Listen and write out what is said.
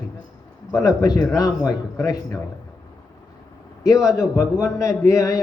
ભલે પછી રામ હોય કે કૃષ્ણ હોય, એવા જો ભગવાનના દેહ અહીંયા.